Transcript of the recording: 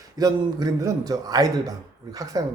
이런 그림들은 저 아이들 방, 우리 학생.